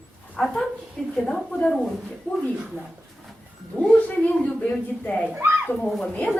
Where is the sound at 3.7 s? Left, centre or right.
Left.